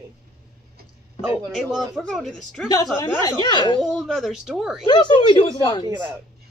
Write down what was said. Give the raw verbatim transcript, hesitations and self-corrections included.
Oh, eh, well, if we're going to the strip club, that's That's what I meant, a yeah. whole nother story. What else would we do with ones? Talking about?